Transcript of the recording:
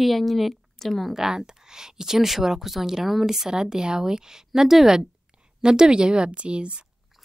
Nyine byo mu nganda. Ikindi, ushobora kuzongera no muri salade yawe, nabyo bijya biba byiza.